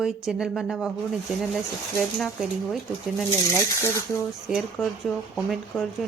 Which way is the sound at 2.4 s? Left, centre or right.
Centre.